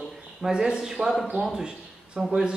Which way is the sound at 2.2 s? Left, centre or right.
Centre.